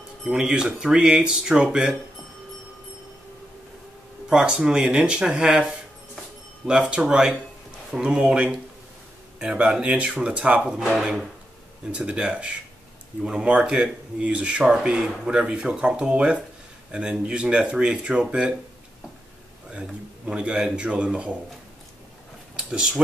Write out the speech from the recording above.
You want to use a 3/8 drill bit, approximately 1.5 inches left to right from the molding and about an inch from the top of the molding into the dash. You want to mark it, you use a Sharpie, whatever you feel comfortable with, and then using that 3/8 drill bit, you want to go ahead and drill in the hole. The